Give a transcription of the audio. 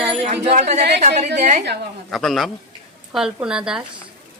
জলটা যাতে তাড়াতাড়ি দেয়। আপনার নাম? কল্পনা দাস।